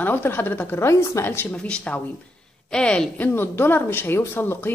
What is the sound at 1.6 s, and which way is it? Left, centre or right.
A woman's voice, centre.